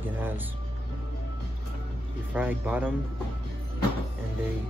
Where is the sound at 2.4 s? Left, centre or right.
Centre.